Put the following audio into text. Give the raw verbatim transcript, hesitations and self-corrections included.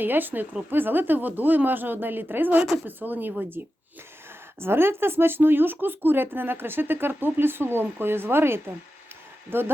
Ячної крупи, залити водою майже одна літра і зварити в підсоленій воді. Зварити смачну юшку з курятини, накришити картоплі соломкою, зварити. Додати